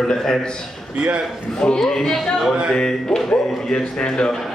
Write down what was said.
The X. BX. You feel me? One day, BX stand up.